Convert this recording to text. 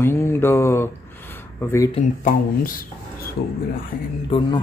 The weight in pounds, so I don't know.